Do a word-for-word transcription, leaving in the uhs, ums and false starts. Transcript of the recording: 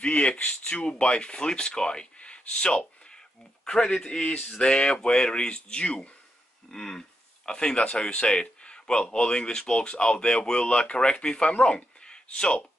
V X two by Flipsky. So, credit is there where it is due. Mm, I think that's how you say it. Well, all the English blokes out there will uh, correct me if I'm wrong. So,